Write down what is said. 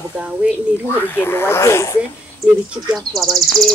Bwawe ni uruhe rugendo wagenze? Ni ibiki byakubabaje?